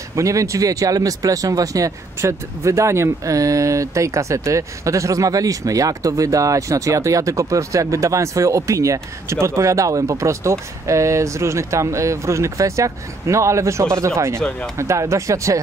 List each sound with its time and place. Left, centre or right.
0.1 s speech: right